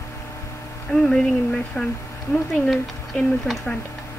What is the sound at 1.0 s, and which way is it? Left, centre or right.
Speech, centre.